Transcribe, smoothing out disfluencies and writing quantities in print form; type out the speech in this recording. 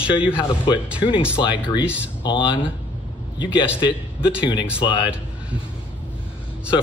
Show you how to put tuning slide grease on, you guessed it, the tuning slide. So